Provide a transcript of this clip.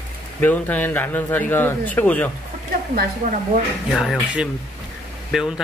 매운탕엔 라면사리가 최고죠. 커피 한 컵 마시거나 뭐. 야, 역시 매운탕.